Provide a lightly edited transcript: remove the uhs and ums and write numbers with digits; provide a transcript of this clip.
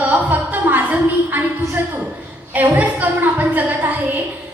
फक्त माझं मी आणि तुझं तू एवढंच करून आपण जगत आहे.